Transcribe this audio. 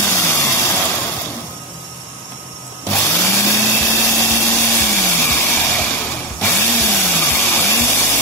(no speech)